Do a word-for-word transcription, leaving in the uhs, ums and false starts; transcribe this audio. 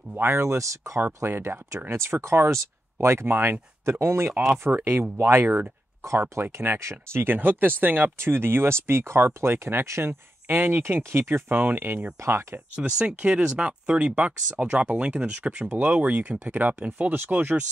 Wireless CarPlay adapter, and it's for cars like mine that only offer a wired CarPlay connection. So you can hook this thing up to the U S B CarPlay connection and you can keep your phone in your pocket. So the Sync Kit is about thirty bucks. I'll drop a link in the description below where you can pick it up. In full disclosure,